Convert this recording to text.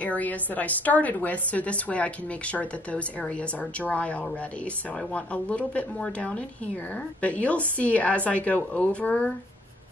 Areas that I started with, so this way I can make sure that those areas are dry already. So I want a little bit more down in here, but you'll see as I go over